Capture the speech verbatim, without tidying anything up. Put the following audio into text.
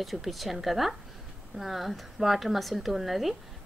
చూపించాను కదా, వాటర్ మసులుతూ ఉన్నది.